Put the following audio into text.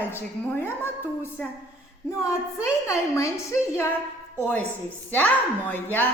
Зайчик моя матуся. Ну а цей найменший я. Ось і вся моя.